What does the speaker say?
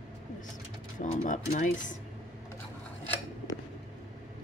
Just fill them up nice.